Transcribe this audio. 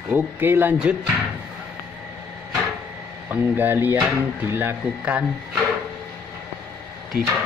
Oke, lanjut. Penggalian dilakukan di.